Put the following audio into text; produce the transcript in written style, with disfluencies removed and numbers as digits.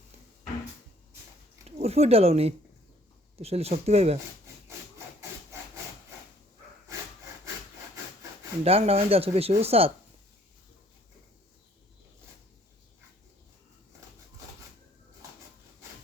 উঠে ডালাও নি তো শরীরে শক্তি পাইবা। ডাং ডাং যাচ্ছ বেশি উসাত।